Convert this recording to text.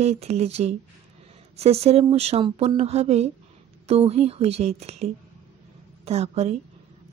ଯାଇଥିଲି ଯେ ଶେଷରେ ମୁଁ ସମ୍ପୂର୍ଣ୍ଣ ଭାବେ ତୁ ହିଁ ହୋଇଯାଇଥିଲି। ତାପରେ।